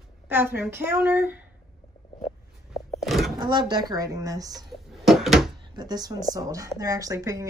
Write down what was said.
Bathroom counter. I love decorating this, but this one's sold. They're actually picking